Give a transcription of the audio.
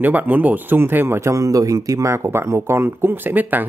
Nếu bạn muốn bổ sung thêm vào trong đội hình team ma của bạn một con cũng sẽ biết tàng.